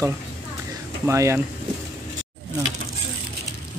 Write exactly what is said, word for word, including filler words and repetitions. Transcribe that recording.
Lumayan. Nah.